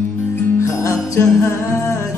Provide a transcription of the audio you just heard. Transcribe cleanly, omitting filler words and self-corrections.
หากจะหา